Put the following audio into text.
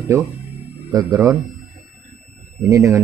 Itu ke ground. Ini dengan